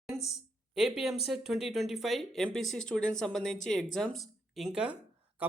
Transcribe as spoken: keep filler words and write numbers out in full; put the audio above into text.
Friends, A P EAMCET twenty twenty five M P C students సంబంధించి exams ఇంకా.